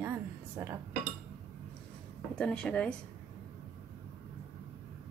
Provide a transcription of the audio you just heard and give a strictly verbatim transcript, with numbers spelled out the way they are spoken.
Yan, sarap. Ito na siya, guys.